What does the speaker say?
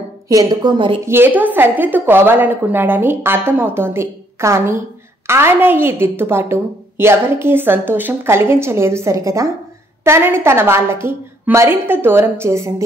ఎందుకో మరి ఏదో సరిదిద్దుకోవాలనుకున్నాడని అర్థమవుతోంది. కానీ ఆయన ఈ దిద్దుబాటు ఎవరికీ సంతోషం కలిగించలేదు సరికదా, తనని తన వాళ్ళకి మరింత దూరం చేసింది.